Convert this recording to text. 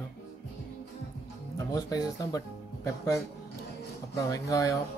நம்ம ஸ்பைசஸ் தான், but pepper, அப்புறம் வெங்காயம்.